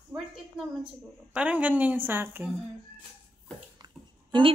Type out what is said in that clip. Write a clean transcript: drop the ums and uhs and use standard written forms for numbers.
Worth it naman siguro. Parang ganyan yung sa akin. Hindi.